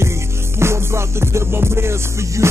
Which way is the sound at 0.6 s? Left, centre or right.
Right.